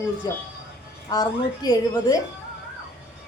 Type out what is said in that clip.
0 670.